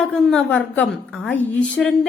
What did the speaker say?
വർഗം ആ ഈശ്വരന്റെ.